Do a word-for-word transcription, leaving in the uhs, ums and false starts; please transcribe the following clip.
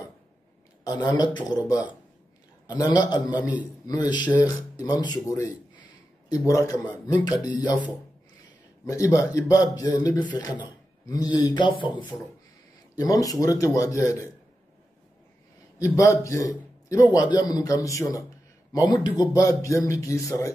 A n'an ka cɛkɔrɔba, a n'an ka alimami, n'o ye Sheikh Imam Sogore ye. I bɔra kama min ka di i y'a fɔ, mais i b'a i b'a bien. Ne bɛ fɛ ka na n'i ye i k'a faamu fɔlɔ. Imam Sogore tɛ wahabiya ye dɛ. I b'a bien, i bɛ wahabiya minnu ka mission na, Mamudu Diko b'a bien bi k'i sara.